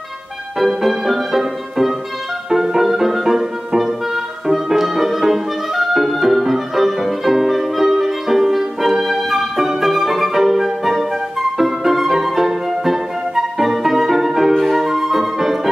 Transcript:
(no speech)